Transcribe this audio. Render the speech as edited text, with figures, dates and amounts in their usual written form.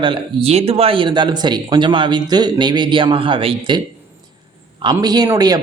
எதுவாக இருந்தாலும் சரி, கொஞ்சமாக அவித்து நைவேத்தியமாக வைத்து அம்பிகையினுடைய